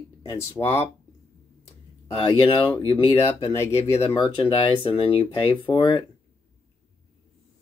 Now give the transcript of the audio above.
And swap. You know, you meet up and they give you the merchandise and then you pay for it.